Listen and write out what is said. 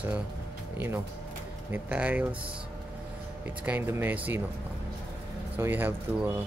You know, may tiles. It's kind of messy, no? So you have to